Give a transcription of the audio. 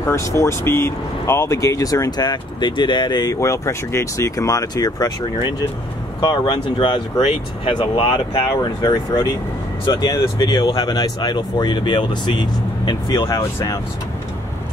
Hurst 4-speed, all the gauges are intact. They did add a oil pressure gauge so you can monitor your pressure in your engine. Car runs and drives great, has a lot of power and is very throaty. So at the end of this video, we'll have a nice idle for you to be able to see and feel how it sounds.